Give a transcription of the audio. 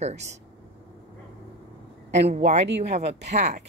And why do you have a pack?